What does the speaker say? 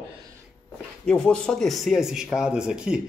Eu vou só descer as escadas aqui.